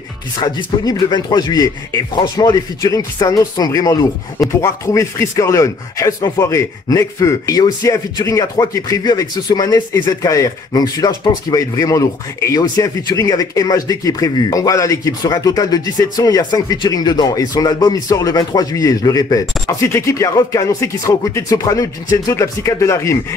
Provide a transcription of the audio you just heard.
Qui sera disponible le 23 juillet. Et franchement, les featuring qui s'annoncent sont vraiment lourds. On pourra retrouver Freeze Corleone, Hus l'Enfoiré, Nekfeu. Et il y a aussi un featuring à 3 qui est prévu avec Sosomanes et ZKR. Donc celui-là, je pense qu'il va être vraiment lourd. Et il y a aussi un featuring avec MHD qui est prévu. Donc voilà l'équipe, sur un total de 17 sons, il y a 5 featuring dedans. Et son album, il sort le 23 juillet, je le répète. Ensuite, l'équipe, il y a Rohff qui a annoncé qu'il sera aux côtés de Soprano, Vincenzo de la Psychiatre de la Rime.